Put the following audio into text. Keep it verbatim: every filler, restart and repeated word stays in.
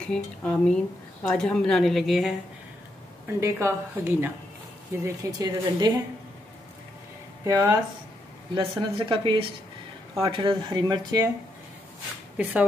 आमीन। आज हम बनाने लगे हैं अंडे का हगीना। ये देखें, छः अंडे हैं, प्याज, लहसुन अदरक का पेस्ट, आठ अदद हरी मिर्चें हैं, पिसा।